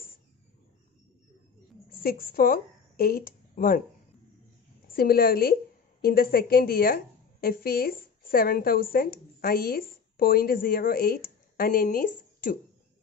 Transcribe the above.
6481. Similarly, in the second year, F is 7000, I is 0.08 and N is 2.